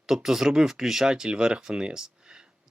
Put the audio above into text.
Тобто зробив включатель вверх-вниз.